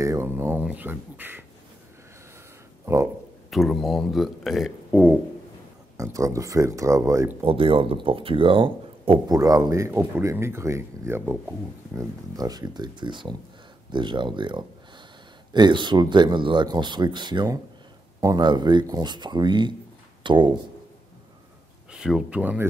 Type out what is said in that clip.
Ou non. Alors, tout le monde est ou en train de faire le travail au dehors de Portugal, ou pour aller, ou pour émigrer. Il y a beaucoup d'architectes qui sont déjà au dehors. Et sur le thème de la construction, on avait construit trop, surtout en